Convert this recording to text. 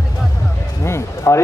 और।